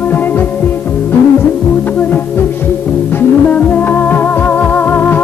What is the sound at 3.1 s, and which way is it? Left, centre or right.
Music, left.